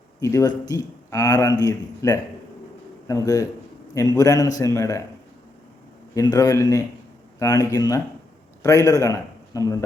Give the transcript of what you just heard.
26-ാം തീയതി അല്ലേ, നമുക്ക് എമ്പുരാൻ എന്ന സിനിമയുടെ ഇന്റർവെല്ലിന് കാണിക്കുന്ന ട്രെയിലർ കാണാൻ നമ്മളുണ്ട്.